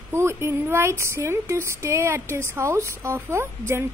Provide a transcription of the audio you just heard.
who invites him to stay at his house of a gentleman.